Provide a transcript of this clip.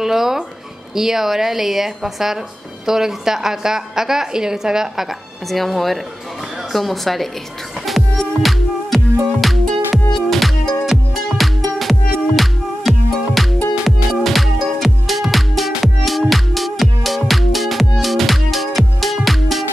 Y ahora la idea es pasar todo lo que está acá, acá y lo que está acá, acá. Así que vamos a ver cómo sale esto.